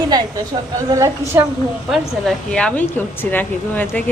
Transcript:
নাই তো সকালবেলা কি সব ঘুম পাড়ছে নাকি? আমি কি উঠছি নাকি ঘুমে থেকে?